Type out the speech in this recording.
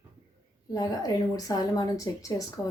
ఇలాగా 2-3 సార్లు మనం చెక్ చేసుకోవాలి.